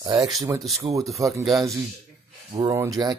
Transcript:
I actually went to school with the fucking guys who were on Jack.